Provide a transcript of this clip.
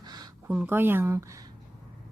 คุณก็ยัง